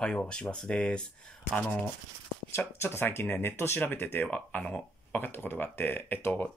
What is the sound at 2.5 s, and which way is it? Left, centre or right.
Speech, left.